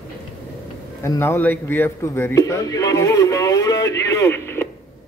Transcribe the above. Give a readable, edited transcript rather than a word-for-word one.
And now like we have to verify Mahura 0.